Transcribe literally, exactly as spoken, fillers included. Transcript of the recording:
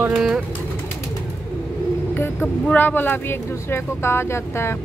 और बुरा भला भी एक दूसरे को कहा जाता है।